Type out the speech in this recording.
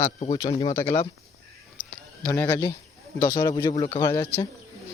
সাতপুকুর Chandimata club, Dhaniakhali Dussehra পুজো উপলক্ষে করা যাচ্ছে।